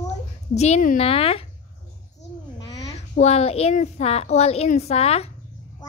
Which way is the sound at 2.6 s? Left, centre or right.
Centre.